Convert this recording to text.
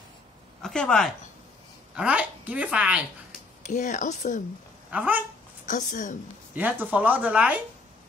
Okay, bye. Alright, give me five. Yeah, awesome. Alright. Awesome. You have to follow the line.